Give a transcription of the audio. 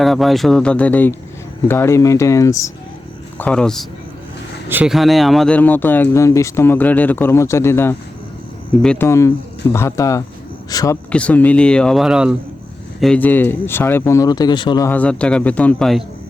টাকা পায় শুধু তাদের এই গাড়ি মেনটেনেন্স খরচ। সেখানে আমাদের মতো একজন 20তম গ্রেডের কর্মচারীরা বেতন ভাতা সব কিছু মিলিয়ে ওভারঅল এই যে 15,500 থেকে 16,000 টাকা বেতন পায়।